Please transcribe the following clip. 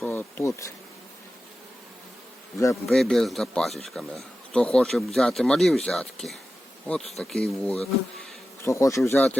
Тут вже вибір за пасічками. Хто хоче взяти малі взятки, от такий вулик. Хто хоче взяти